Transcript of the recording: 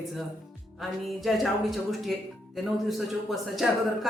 आणि ज्या ज्या आवडीच्या गोष्टी आहेत त्या 9 दिवसाच्या उपवासाच्या अगोदर.